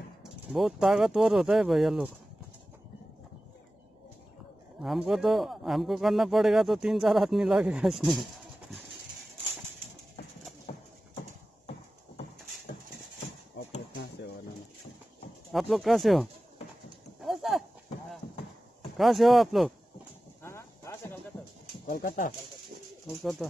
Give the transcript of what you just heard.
बहुत ताकतवर होता है भैया लोग। हमको करना पड़ेगा तो 3-4 आदमी लगेगा इसमें। आप लोग कहाँ से हो? आप लोग कहाँ से हो? कहाँ से हो आप लोग? कोलकाता। कोलकाता।